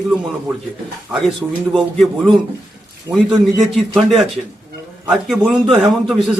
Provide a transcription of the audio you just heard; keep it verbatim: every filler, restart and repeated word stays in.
এগুলো মনে পড়ছে। আগে শুভেন্দুবাবুকে বলুন, উনি তো নিজের চিটফান্ডে আছেন। আজকে বলুন তো হেমন্ত বিশ্ব।